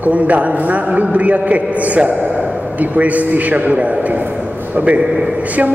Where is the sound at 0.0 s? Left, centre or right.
Right.